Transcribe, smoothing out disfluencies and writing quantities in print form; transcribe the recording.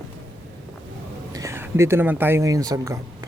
Dito naman tayo ngayon sa Gap.